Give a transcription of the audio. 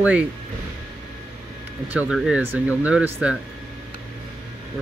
Plate until there is, and you'll notice that we're